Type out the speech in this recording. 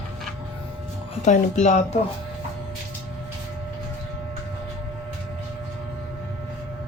Kuha tayo ng plato.